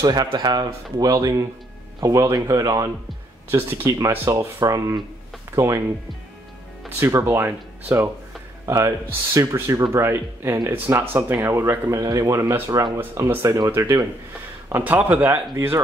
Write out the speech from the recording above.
I have to have a welding hood on just to keep myself from going super blind. So super, super bright, and it's not something I would recommend anyone to mess around with unless they know what they're doing. On top of that, these are